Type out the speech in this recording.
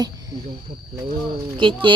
Cái chế.